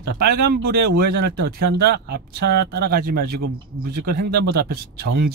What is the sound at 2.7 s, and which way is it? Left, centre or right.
Speech, right.